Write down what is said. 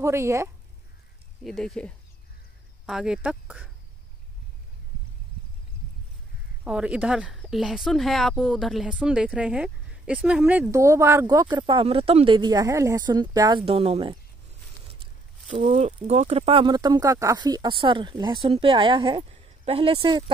हो रही है, ये देखिए आगे तक। और इधर लहसुन है, आप उधर लहसुन देख रहे हैं। इसमें हमने 2 बार गौ कृपा अमृतम दे दिया है, लहसुन प्याज दोनों में। तो गौ कृपा अमृतम का काफी असर लहसुन पे आया है पहले से।